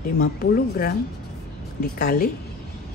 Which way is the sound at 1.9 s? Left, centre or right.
Left.